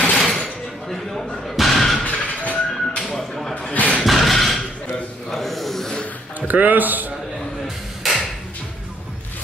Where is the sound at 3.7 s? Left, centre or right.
Left.